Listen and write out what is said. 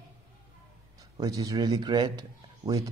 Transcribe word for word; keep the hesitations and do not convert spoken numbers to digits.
which is really great with.